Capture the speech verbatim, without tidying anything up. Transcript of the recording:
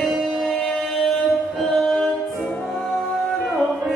If the dawn of